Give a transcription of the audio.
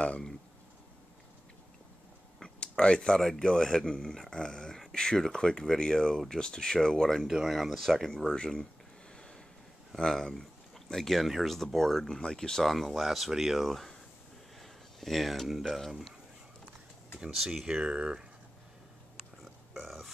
I thought I'd go ahead and shoot a quick video just to show what I'm doing on the second version. Again, here's the board like you saw in the last video, and you can see here.